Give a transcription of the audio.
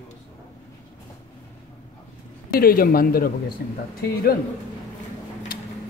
테일을 좀 만들어 보겠습니다. 테일은